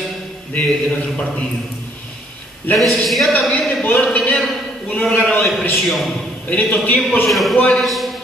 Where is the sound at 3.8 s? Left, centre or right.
Centre.